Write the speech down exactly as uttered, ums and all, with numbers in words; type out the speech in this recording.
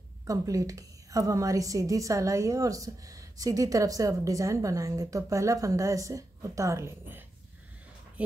Complete की। अब हमारी सीधी सलाई है और सीधी तरफ से अब डिज़ाइन बनाएंगे। तो पहला फंदा ऐसे उतार लेंगे।